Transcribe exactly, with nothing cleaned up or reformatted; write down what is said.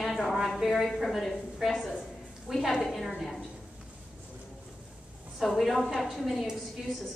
Or on very primitive presses. We have the internet. So we don't have too many excuses.